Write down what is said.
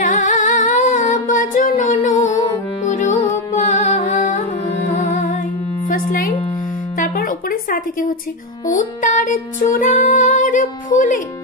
বাজন নূপুর পায়। First line. তারপর ওপরে সা থেকে হচ্ছে ও তার চূড়ার ফুলে।